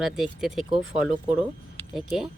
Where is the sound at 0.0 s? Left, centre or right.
Centre.